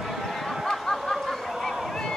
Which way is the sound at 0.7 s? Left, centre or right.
Centre.